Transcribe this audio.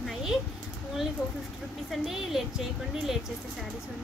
ఉన్నాయి. Only 450 rupees అండి. Late చేయకండి, లేట్ చేస్తే శారీస్.